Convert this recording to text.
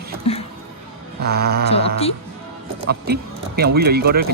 아. 저 앞뒤? 앞뒤? 그냥 오히려 이거를.